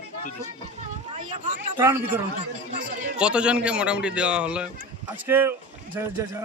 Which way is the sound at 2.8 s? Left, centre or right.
Right.